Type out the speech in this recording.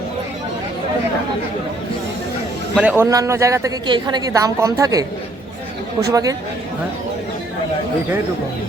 মানে অন্যান্য জায়গা থেকে কি এখানে কি দাম কম থাকে পশু পাখির? হ্যাঁ, এখানে তো কম।